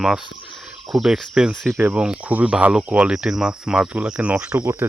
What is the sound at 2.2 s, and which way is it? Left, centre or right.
Speech, right.